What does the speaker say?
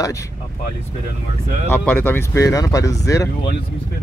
A Palio esperando o Marcelo. A Palio tá me esperando, Paliozeira. E o ônibus me esperando.